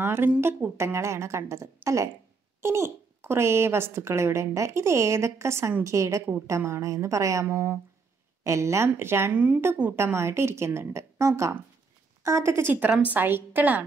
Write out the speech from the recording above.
6ന്റെ കൂട്ടങ്ങളെയാണ് കണ്ടത് അല്ലേ? ഇനി കുറേ വസ്തുക്കൾ ഇവിടെ ഉണ്ട്. ഇത് ഏതൊക്കെ സംഖ്യയുടെ കൂട്ടമാണ് എന്ന് പറയാമോ? എല്ലാം രണ്ട് കൂട്ടമായിട്ട് ഇരിക്കുന്നുണ്ട്. നോക്കാം. ആദ്യത്തെ ചിത്രം സൈക്കിളാണ്.